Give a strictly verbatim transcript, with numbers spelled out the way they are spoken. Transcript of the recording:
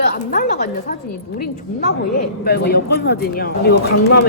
안 날라갔냐 사진이? 우린 존나 허예. 나 이거 여권 사진이야. 이거 강남에.